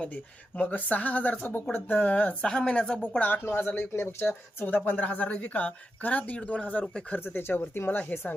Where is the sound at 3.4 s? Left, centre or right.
Left.